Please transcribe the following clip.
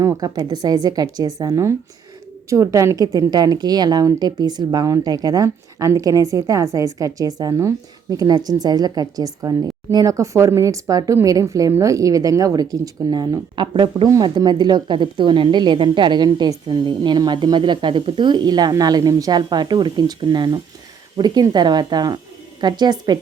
ఒక పెద్ద సైజే కట్ చేశాను. చూడటానికి తినటానికి ఎలా ఉంటే పీసులు బాగుంటాయి కదా, అందుకనేసి అయితే ఆ సైజు కట్ చేశాను. మీకు నచ్చిన సైజులో కట్ చేసుకోండి. నేను ఒక 4 మినిట్స్ పాటు మీడియం ఫ్లేమ్లో ఈ విధంగా ఉడికించుకున్నాను. అప్పుడప్పుడు మధ్య మధ్యలో కదుపుతూ ఉండండి, లేదంటే అడగంటేస్తుంది. నేను మధ్య మధ్యలో కదుపుతూ ఇలా 4 నిమిషాల పాటు ఉడికించుకున్నాను. ఉడికిన తర్వాత కట్ చేసి